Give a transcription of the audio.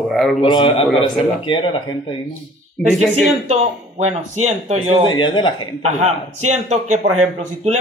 Algo así, Pero al parecer no quiere la gente ahí, ¿no? Es que siento yo. Es que ya es de la gente. Ajá. Siento que, por ejemplo, si tú le